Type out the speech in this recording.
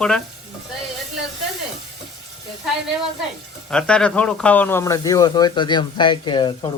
પડે. એટલે જ છે ને કે ખાઈને એવા ખાય. અત્યારે થોડું ખાવાનું, હમણાં દિવસ હોય તો એમ થાય કે થોડું.